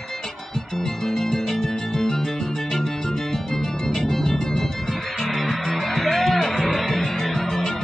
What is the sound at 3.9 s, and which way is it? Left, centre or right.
Music, centre.